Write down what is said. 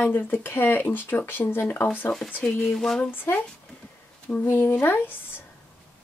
Kind of the care instructions and also a 2-year warranty. Really nice.